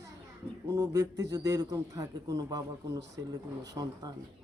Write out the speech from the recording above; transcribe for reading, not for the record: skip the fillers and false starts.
কোনো ব্যক্তি যদি এরকম থাকে, কোনো বাবা, কোনো ছেলে, কোনো সন্তান।